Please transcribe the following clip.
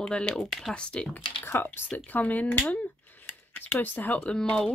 All their little plastic cups that come in them. It's supposed to help them mould.